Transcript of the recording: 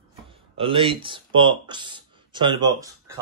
Elite box, trainer box.